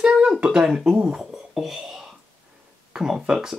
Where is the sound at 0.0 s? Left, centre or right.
Centre.